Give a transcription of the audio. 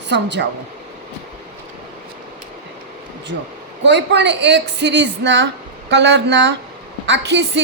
સમજાવું. જો કોઈ પણ એક સિરીઝના કલરના આખી.